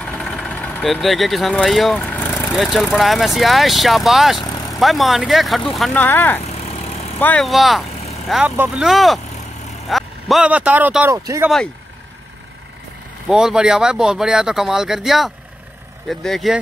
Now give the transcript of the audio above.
ये देखिए किसान भाइयों, ये चल पड़ा है मैसी। आए शाबाश भाई, मान गए खड्डू खन्ना है भाई, वाह। बबलू बस बस तारो तारो, ठीक है भाई, बहुत बढ़िया भाई, बहुत बढ़िया, तो कमाल कर दिया। ये देखिए।